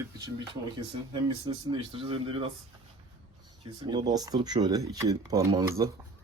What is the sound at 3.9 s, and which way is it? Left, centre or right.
Speech, centre.